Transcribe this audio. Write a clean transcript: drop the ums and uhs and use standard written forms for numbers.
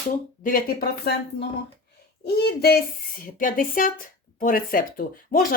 9% і десь 50 по рецепту. Можна.